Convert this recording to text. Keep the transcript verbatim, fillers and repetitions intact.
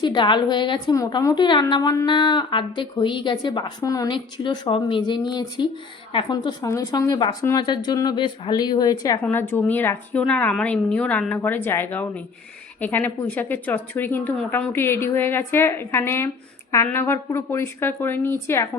ডাল হয়ে গেছে, মোটামুটি রান্নাবান্না অর্ধেক হয়েই গেছে। বাসন অনেক ছিল, সব মেজে নিয়েছি। এখন তো সঙ্গে সঙ্গে বাসন মাজার জন্য বেশ ভালোই হয়েছে, এখন আর জমিয়ে রাখিও না, আর আমার এমনিও রান্নাঘরে জায়গাও নেই। এখানে পুঁইশাকের চচ্চড়ি কিন্তু মোটামুটি রেডি হয়ে গেছে। এখানে রান্নাঘর পুরো পরিষ্কার করে নিয়েছি এখন।